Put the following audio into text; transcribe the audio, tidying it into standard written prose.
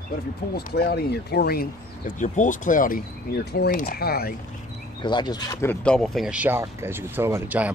But if your pool's cloudy and your chlorine, if your pool's cloudy and your chlorine's high, because I just did a double thing of shock, as you can tell by the giant